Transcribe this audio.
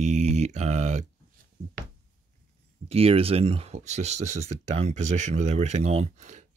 The gear is in, what's this? This is the down position with everything on.